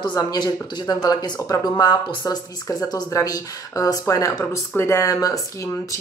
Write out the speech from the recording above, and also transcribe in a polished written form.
To zaměřit, protože ten velekněz opravdu má poselství skrze to zdraví, spojené opravdu s klidem, s tím.